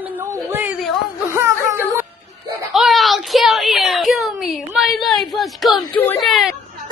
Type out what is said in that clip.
I'm an old lady on the Or I'll kill you! Kill me! My life has come to an end!